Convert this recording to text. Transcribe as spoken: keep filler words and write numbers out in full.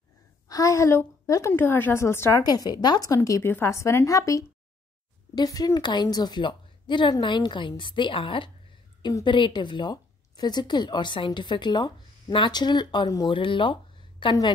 Hi, hello, welcome to Harsha's Star Cafe. That's gonna keep you fast, fun and happy. Different kinds of law. There are nine kinds. They are imperative law, physical or scientific law, natural or moral law, conventional.